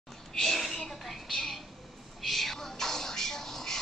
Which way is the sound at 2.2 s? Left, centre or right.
Centre.